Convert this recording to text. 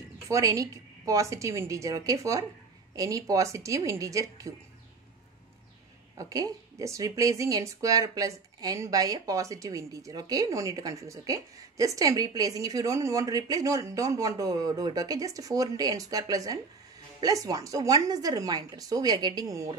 For any positive integer, okay, for any positive integer q. Okay, just replacing n square plus n by a positive integer. Okay, no need to confuse. Okay, just I'm replacing. If you don't want to replace, no, don't want to do it. Okay, just 4 into n square plus n plus 1. So 1 is the remainder. So we are getting